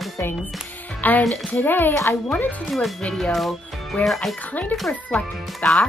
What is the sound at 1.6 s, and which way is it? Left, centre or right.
Speech, left.